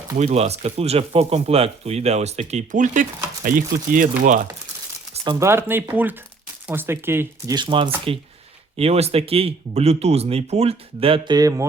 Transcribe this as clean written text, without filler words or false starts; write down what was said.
Будь ласка, тут же по комплекту йде ось такий пультик, а їх тут є два. Стандартний пульт, ось такий дішманський, і ось такий блютузний пульт, де ти можеш.